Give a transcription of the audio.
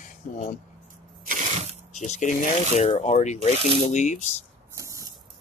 Just getting there. They're already raking the leaves.